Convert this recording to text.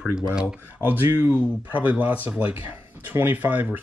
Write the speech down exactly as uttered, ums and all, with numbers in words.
Pretty well. I'll do probably lots of like twenty-five or